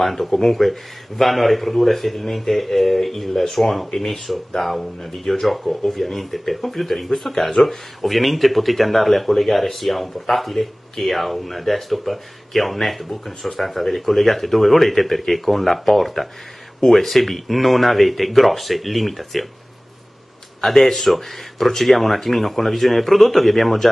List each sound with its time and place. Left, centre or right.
0.0 s speech: centre
3.9 s speech: centre
20.6 s speech: centre